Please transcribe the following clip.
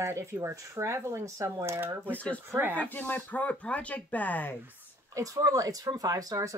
That if you are traveling somewhere with your crafts, perfect in my project bags. It's from 5 Star, so.